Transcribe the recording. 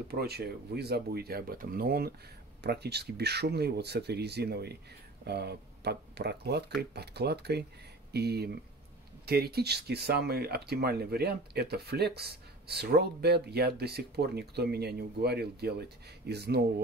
Прочее, вы забудете об этом. Но он практически бесшумный, вот с этой резиновой прокладкой, подкладкой. И теоретически самый оптимальный вариант — это flex с roadbed. Я до сих пор, никто меня не уговорил делать из нового.